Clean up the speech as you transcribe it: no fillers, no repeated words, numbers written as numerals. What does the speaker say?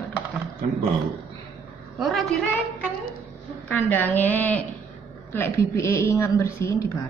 Dokter. Kan bau. Ora direken kandange, lek bibike ingat bersihin di.